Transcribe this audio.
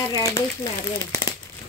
Reddish maroon.